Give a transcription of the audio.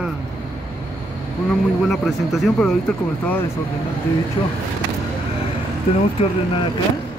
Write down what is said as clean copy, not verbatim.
Una muy buena presentación, pero ahorita como estaba desordenado, de hecho, tenemos que ordenar acá.